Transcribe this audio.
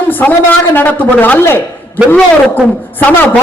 சமமாக நடத்துவது அல்ல, எல்லோருக்கும் சம.